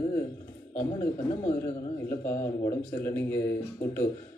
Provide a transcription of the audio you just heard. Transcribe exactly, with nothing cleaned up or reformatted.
அம்மா எனக்கு என்னம்மா இருக்குன்னா, இல்லைப்பா அவனுக்கு உடம்பு சரியில்லை, நீங்கள் கூப்பிட்டு.